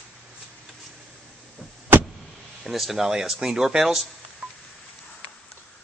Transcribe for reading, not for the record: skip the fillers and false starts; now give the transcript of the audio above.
And this Denali has clean door panels.